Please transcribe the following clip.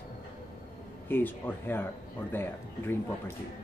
his or her or their dream property.